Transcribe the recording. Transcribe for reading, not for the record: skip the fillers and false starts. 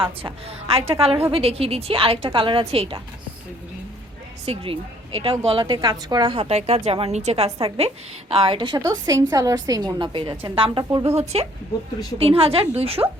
আচ্ছা, আরেকটা কালার হবে, দেখিয়ে দিচ্ছি। আরেকটা কালার আছে এটা সি গ্রিন, এটাও গলাতে কাজ করা, হাতায় কাজ, জামার নিচে কাজ থাকবে। আর এটার সাথেও সেম সালোয়ার সেম ওড়না পেয়ে যাচ্ছেন। দামটা পড়বে হচ্ছে 3200। 3200।